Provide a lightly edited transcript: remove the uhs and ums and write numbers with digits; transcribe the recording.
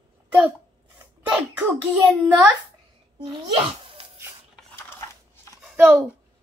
The cookie and nuts? Yes! So.